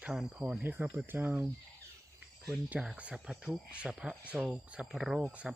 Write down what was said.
ทานพรให้ข้าพเจ้า พ้นจากสัพพทุกข์ สัพพโศก สัพพโรค สัพ